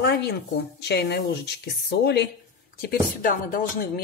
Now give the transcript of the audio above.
Половинку чайной ложечки соли. Теперь сюда мы должны